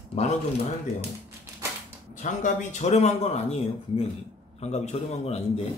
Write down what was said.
10,000원 정도 하는데요. 장갑이 저렴한 건 아니에요. 분명히 장갑이 저렴한 건 아닌데.